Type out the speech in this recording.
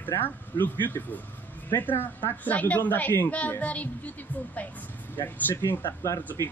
Petra look beautiful. Petra, ta, która Like the wygląda flag, pięknie. Very beautiful flag. Jak przepiękna, bardzo piękna.